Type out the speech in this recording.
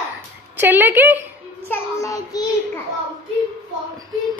చెల్లెకి? చెల్లెకి.